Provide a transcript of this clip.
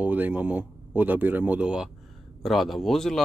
Ovdje imamo odabire modova rada vozila.